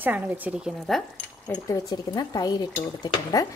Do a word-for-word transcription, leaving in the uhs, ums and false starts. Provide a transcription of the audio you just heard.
ആണ് വെച്ചിരിക്കുന്നത്. എടുത്തു വെച്ചിരിക്കുന്ന തൈരിട്ട് കൊടുത്തിട്ടുണ്ട്.